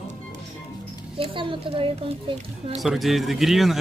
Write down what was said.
Я сам твою конфету. 49 гривен.